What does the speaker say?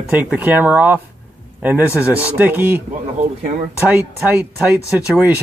Take the camera off, and this is a sticky, Want to hold the camera? Tight, tight, tight situation.